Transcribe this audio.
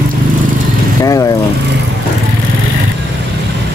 कहाँ गयो म?